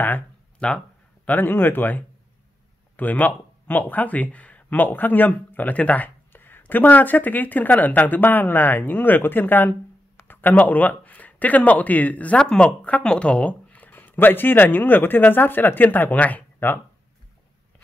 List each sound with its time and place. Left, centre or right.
0.6 s speech: centre
1.2 s speech: left